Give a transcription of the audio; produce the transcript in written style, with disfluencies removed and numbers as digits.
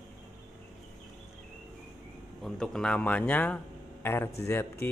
Untuk namanya RZQ